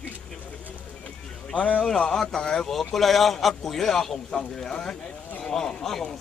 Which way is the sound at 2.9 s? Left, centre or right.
Centre.